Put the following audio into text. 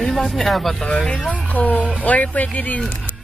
Ay, bakit may avatar? Ewan ko. Or pwede rin.